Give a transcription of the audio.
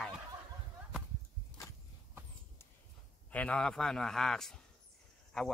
He no fa no hacks.